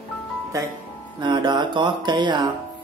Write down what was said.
Đây là đã có cái.